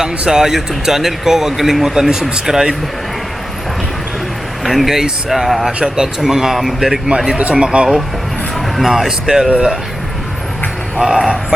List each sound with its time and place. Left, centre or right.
0.0 s a man's voice: centre
4.6 s a man's voice: centre
7.5 s speech: right
8.8 s a man's voice: centre
9.5 s speech: right
10.9 s speech: centre